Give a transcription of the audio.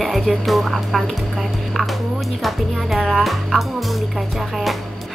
Aja tuh apa gitu kan. Aku nyikapinnya adalah aku ngomong di kaca kayak,